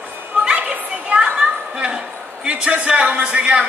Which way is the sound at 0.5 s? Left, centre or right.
Right.